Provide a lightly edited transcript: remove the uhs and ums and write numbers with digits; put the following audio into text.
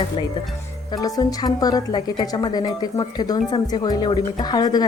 घातला इथं. तर लसूण छान परतला की त्याच्यामध्ये नाही ते एक मोठे 2 चमचे होईल एवढी मी तर हळद.